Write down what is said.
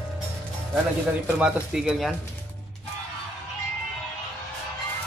Yan, nandiyan na rin Permata sticker niyan.